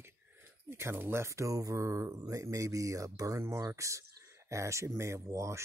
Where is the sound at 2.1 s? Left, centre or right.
Right.